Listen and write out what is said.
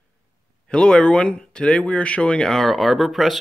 Hello everyone, today we are showing our ArborPress